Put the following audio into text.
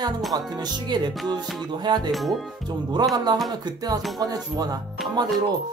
하는 것 같으면 쉬게 냅두시기도 해야 되고, 좀 놀아달라 하면 그때나 좀 꺼내주거나, 한마디로.